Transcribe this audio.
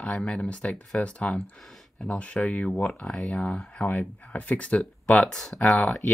I made a mistake the first time, and I'll show you what how I fixed it. But